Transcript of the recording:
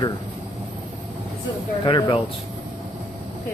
Gutter belts.